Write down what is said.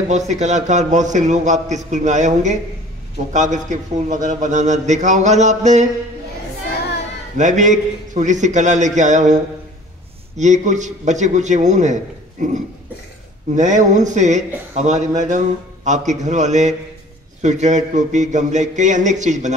बहुत से कलाकार, बहुत से लोग आपके स्कूल में आए होंगे, वो कागज के फूल वगैरह बनाना देखा होगा ना आपने? मैं भी एक छोटी सी कला लेके आया हूँ। ये कुछ बचे कुचे ऊन है, नए ऊन से हमारी मैडम, आपके घर वाले स्वेटर, टोपी, गमले, कई अनेक चीज बना।